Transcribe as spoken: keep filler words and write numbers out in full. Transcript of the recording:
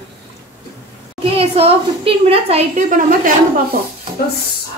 Okay, so fifteen minutes ஆயிட்டு இப்போ நம்ம திறந்து பார்ப்போம்.